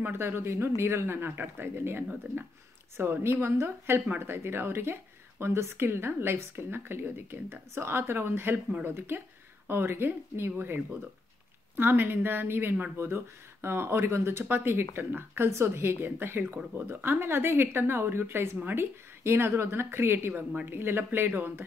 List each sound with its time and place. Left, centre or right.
0.1 s speech: right
12.9 s speech: right